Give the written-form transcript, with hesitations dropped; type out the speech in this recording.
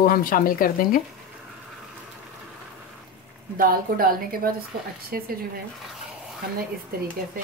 वो हम शामिल कर देंगे। दाल को डालने के बाद इसको अच्छे से जो है हमने इस तरीके से।